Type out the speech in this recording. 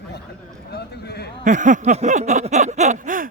나한테 그래.